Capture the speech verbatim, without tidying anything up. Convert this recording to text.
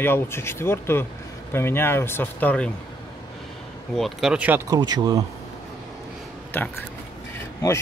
Я лучше четвертую поменяю со вторым. Вот, короче, откручиваю. Так.